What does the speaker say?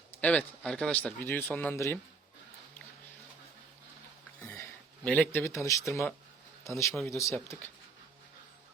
Evet arkadaşlar, videoyu sonlandırayım. Melek'le bir tanışma videosu yaptık.